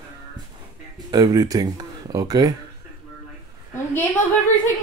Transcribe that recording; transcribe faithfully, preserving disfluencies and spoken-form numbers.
Everything. Okay. One game of everything.